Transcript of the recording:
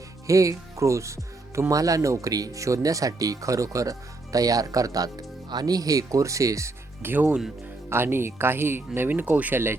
हे कोर्स तुम्हाला नोकरी शोधण्यासाठी खरोखर तयार करतात आणि हे कोर्सेस घेऊन आणि काही नवीन कौशल्य.